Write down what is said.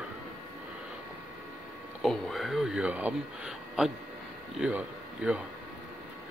Oh, hell yeah. Yeah.